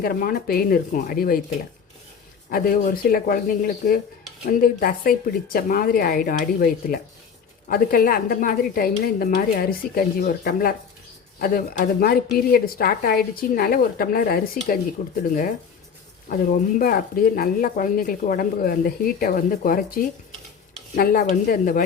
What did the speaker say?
பயங்கரமான பெயின் இருக்கும் அடி வயிற்றுல. அது ஒரு சில குழந்தைங்களுக்கு வந்து தசை பிடிச்ச மாதிரி ஆகிடும் அடி வயிற்றுல. அதுக்கெல்லாம் அந்த மாதிரி டைமில் இந்த மாதிரி அரிசி கஞ்சி ஒரு டம்ளர், அது மாதிரி பீரியடு ஸ்டார்ட் ஆகிடுச்சின்னால ஒரு டம்ளர் அரிசி கஞ்சி கொடுத்துடுங்க. அது ரொம்ப அப்படியே நல்லா குழந்தைங்களுக்கு உடம்பு அந்த ஹீட்டை வந்து குறைச்சி நல்லா வந்து அந்த.